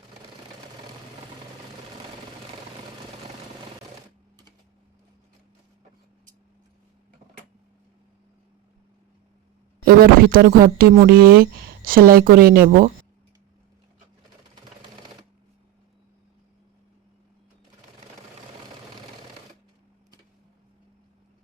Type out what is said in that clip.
এবার ফিতার ঘরটি মুড়িয়ে সেলাই করে নেব।